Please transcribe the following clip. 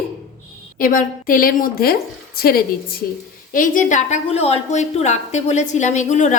এবার তেলের মধ্যে ছেড়ে দিচ্ছি। এই যে ডাঁটাগুলো অল্প একটু রাখতে বলেছিলাম, এগুলো।